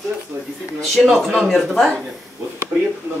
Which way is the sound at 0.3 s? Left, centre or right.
Right.